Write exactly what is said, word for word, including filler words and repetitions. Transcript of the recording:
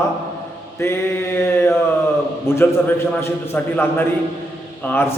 ते अ, भूजल सर्वेक्षणासाठी लागणारी आर.